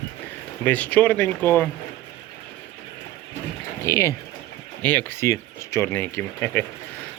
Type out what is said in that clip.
Без чорненького. І як всі з чорненьким.